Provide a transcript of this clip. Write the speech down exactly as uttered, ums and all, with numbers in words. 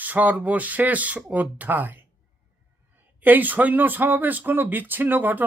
সর্বশেষ অধ্যায়। এই সৈন্য সমাবেশ কোনো বিচ্ছিন্ন ঘটনা।